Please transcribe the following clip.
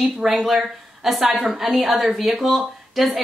Jeep Wrangler, aside from any other vehicle, does a